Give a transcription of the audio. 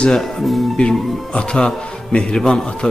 Bir ata, mehriban ata.